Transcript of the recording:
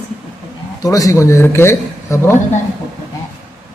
துளசி கொஞ்சம் இருக்குது. அப்புறம் போட்டிருக்கேன்.